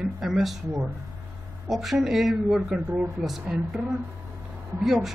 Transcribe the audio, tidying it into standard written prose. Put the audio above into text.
In MS Word. Option A, viewer control plus enter. B option.